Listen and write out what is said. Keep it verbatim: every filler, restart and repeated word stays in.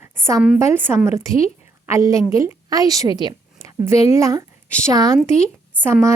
സമ്പൽ സമൃദ്ധി അല്ലെങ്കിൽ ഐശ്വര്യം. വെള്ള ശാന്തി, സമാ.